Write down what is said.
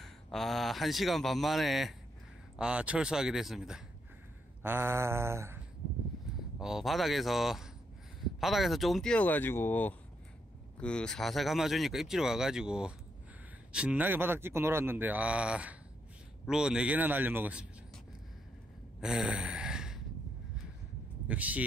아, 1시간 반 만에 철수하게 됐습니다. 바닥에서 조금 뛰어가지고 그 살살 감아주니까 입질 와가지고 신나게 바닥 찍고 놀았는데, 루어 4개나 날려 먹었습니다. 역시.